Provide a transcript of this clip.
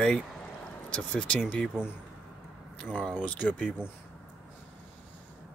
8 to 15 people. Was good people.